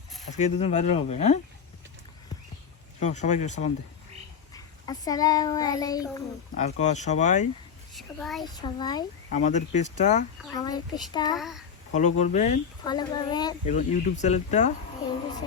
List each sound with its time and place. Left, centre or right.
0.3 s speech: centre
3.0 s a child's voice: centre
7.9 s a child's voice: centre
8.4 s speech: centre
11.3 s a child's voice: centre
11.9 s speech: centre